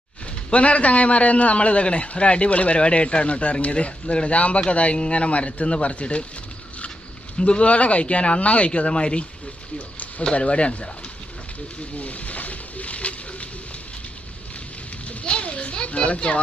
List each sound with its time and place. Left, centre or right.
0.5 s a man's voice: left
7.3 s a man's voice: left
10.2 s speech: left
12.0 s a sound: left
15.0 s children playing: left